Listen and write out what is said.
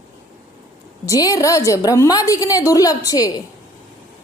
જે રજ બ્રહ્માદિકને દુર્લભ છે.